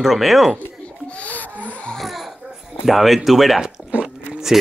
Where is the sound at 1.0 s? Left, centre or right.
Left.